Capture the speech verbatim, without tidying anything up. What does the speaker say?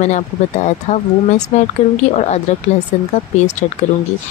मैंने आपको बताया था वो मैं इसमें ऐड करूँगी और अदरक लहसुन का पेस्ट ऐड करूँगी।